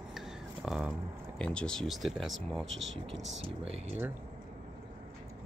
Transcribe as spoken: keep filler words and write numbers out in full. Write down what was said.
um, and just used it as mulch, as you can see right here.